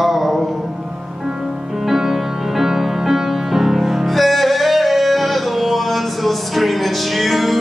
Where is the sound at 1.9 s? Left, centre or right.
Centre.